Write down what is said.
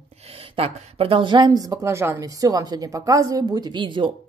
Так, продолжаем с баклажанами. Все вам сегодня показываю. Будет видео.